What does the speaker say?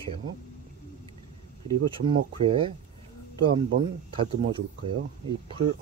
이렇게요. 그리고 접목 후에 또 한번 다듬어 줄 거예요. 잎을.